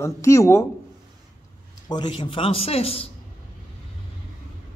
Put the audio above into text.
Antiguo, origen francés.